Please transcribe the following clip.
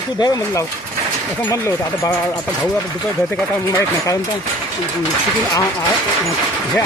तू धर म्हणलं, असं म्हणलं होतं. आता भाऊ आता दुपारी धरते का आता माहीत नाही, कारण का तिथून हे.